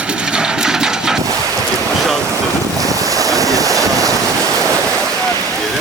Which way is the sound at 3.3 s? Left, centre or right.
Right.